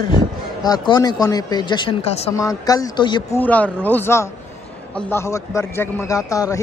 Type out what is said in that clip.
कोने कोने पे जश्न का समा। कल तो ये पूरा रोज़ा अल्लाह अकबर जगमगाता रहे।